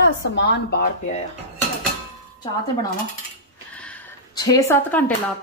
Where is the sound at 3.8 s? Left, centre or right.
Centre.